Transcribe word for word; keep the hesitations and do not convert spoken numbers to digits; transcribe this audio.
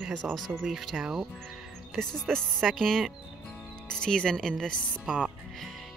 Has also leafed out. This is the second season in this spot.